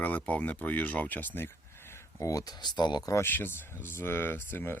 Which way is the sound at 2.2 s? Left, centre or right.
Left.